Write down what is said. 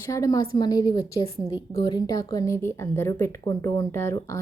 ఆషాఢ మాసం అనేది వచ్చేసింది. గోరింటాకు అనేది అందరూ పెట్టుకుంటూ ఉంటారు.